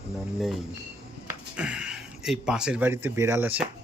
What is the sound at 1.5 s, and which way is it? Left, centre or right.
Speech, centre.